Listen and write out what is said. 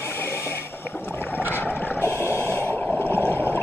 (no speech)